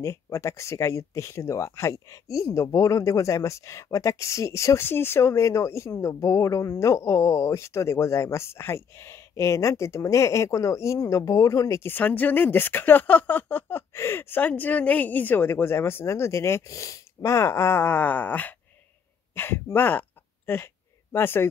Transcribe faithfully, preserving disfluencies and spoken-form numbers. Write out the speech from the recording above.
ね、私が言っているのは、はい、陰の暴論でございます。私、正真正銘の陰の暴論の人でございます。はい。えー、なんて言ってもね、えー、この陰の暴論歴さんじゅうねんですから、さんじゅうねん以上でございます。なのでね、まあ、あまあ、まあそういう